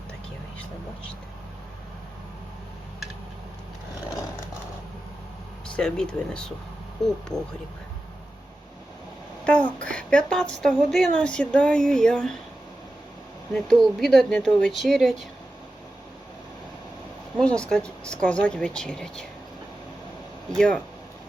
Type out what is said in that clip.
Такі вийшли, бачите? Після обід винесу у погріб. Так, 15 година, сідаю я. Не то обідать, не то вечерять. Можна сказати, вечерять. Я